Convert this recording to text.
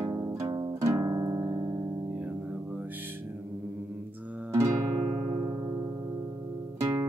Yanı başımda.